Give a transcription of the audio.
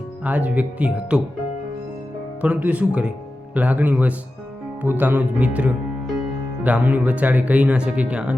આ જ વ્યક્તિ હતો. પરંતુ એ શું કરે? લાગણીવશ પોતાનો જ મિત્ર ગામની વચાળે કહી ના શકે કે.